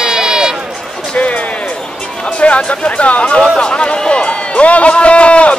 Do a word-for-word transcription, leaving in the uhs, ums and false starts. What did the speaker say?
오케이. 앞에 안 잡혔다. 좋았다. 박아놓고. 넣어놓고.